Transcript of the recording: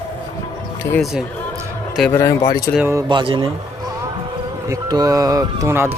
ঠিক আছে। তো এবারে আমি বাড়ি চলে যাবো, বাজে নেই একটু তোমার আধ।